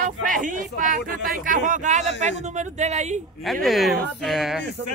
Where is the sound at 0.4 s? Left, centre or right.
Right.